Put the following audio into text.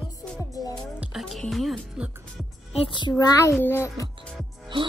You see the glitter? I can. Look. It's dry, look.